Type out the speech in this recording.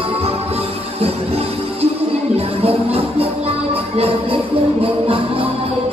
Chúng em là mầm non tương lai, là thế giới ngày mai.